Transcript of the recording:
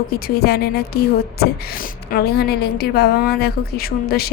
কিছুই জানে না কি হচ্ছে। আর এখানে লেংটির বাবা মা দেখো কি সুন্দর।